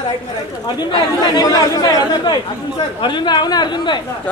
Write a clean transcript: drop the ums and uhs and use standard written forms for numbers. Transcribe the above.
अर्जुन भाई, अर्जुन भाई, नहीं मिला, अर्जुन भाई, अर्जुन भाई, अर्जुन भाई आओ ना, अर्जुन भाई।